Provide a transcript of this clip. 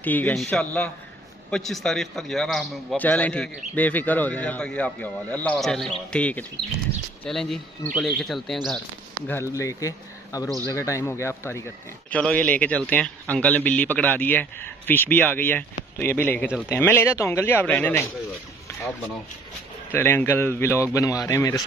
ठीक है, इंशाअल्लाह 25 तारीख तक जो है ना हम वापस। चलें ठीक, बेफिक्र हो जाए तक ये आपके हवाले, अल्लाह और चलें ठीक है, ठीक। चलें जी, इनको लेके चलते हैं घर, घर लेके। अब रोज़े का टाइम हो गया, अफ्तारी करते हैं। चलो ये लेके चलते हैं। अंकल ने बिल्ली पकड़ा दी है, फ़िश भी आ गई है, तो ये भी लेके चलते हैं। मैं ले जाता हूँ अंकल जी, आप रहने दें। आप बनाओ। चलें, अंकल व्लॉग बनवा रहे हैं मेरे।